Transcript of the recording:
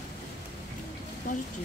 맛있지?